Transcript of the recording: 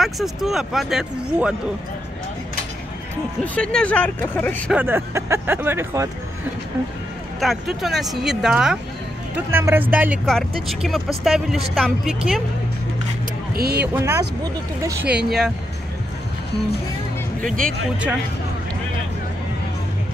Со стула падает в воду. Ну, сегодня жарко, хорошо, да. Very hot. Так, тут у нас еда. Тут нам раздали карточки, мы поставили штампики. И у нас будут угощения. Людей куча.